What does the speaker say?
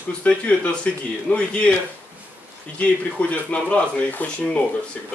Статью это с идеи. Ну, идеи приходят нам разные, их очень много всегда.